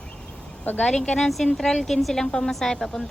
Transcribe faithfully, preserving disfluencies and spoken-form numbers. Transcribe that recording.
Pag galing ka ng Central, kinse lang pamasahe papunta.